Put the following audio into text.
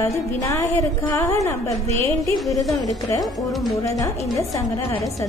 அதாவது விநாயகருக்காக நம்ம வேண்டி விரதம் இருக்கிற ஒரு முறை தான் இந்த சங்கடஹர.